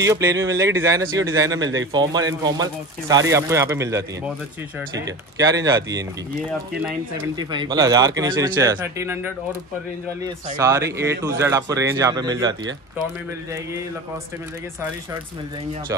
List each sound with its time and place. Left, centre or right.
0.0 s speech: centre
5.0 s speech: centre